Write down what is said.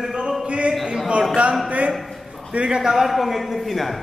Todos que importante, tiene que acabar con este final.